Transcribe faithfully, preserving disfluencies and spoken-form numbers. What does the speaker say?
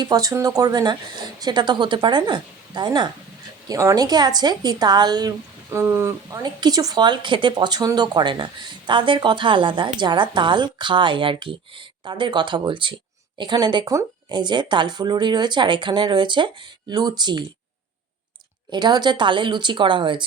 পছন্দ করবে না সেটা তো হতে পারে না, তাই না? কি অনেকে আছে কি তাল অনেক কিছু ফল খেতে পছন্দ করে না, তাদের কথা আলাদা। যারা তাল খায় আর কি, তাদের কথা বলছি। এখানে দেখুন এই যে তাল ফুলুরি রয়েছে, আর এখানে রয়েছে লুচি। এটা হচ্ছে তালের লুচি করা হয়েছে।